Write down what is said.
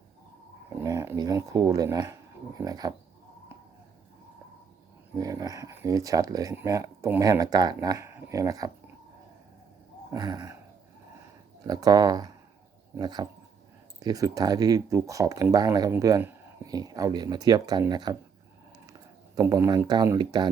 เห็นไหมมีทั้งคู่เลยนะนี่นะครับ เนี่ยนะอันนี้ชัดเลยเห็นไหมตรงแม่อากาศนะเนี่ยนะครับ แล้วก็ นะครับ ที่สุดท้ายที่ดูขอบกันบ้างนะครับเพื่อนๆนี่เอาเหรียญมาเทียบกันนะครับ ตรงประมาณ9 นาฬิกา